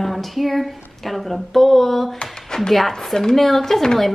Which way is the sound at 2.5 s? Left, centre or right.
Left.